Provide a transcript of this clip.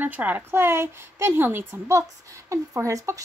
Furniture out of clay. Then he'll need some books, and for his bookshelf.